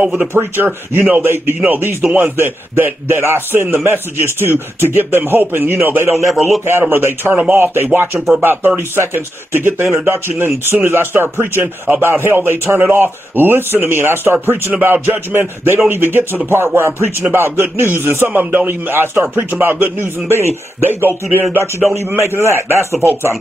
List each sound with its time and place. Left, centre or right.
0.0 s speech: centre
0.3 s a man's voice: right
6.1 s a man's voice: centre
6.6 s a man's voice: right
21.9 s a man's voice: right